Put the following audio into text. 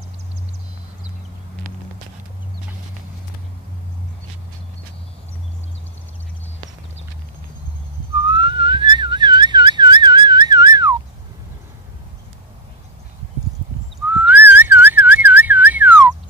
(no speech)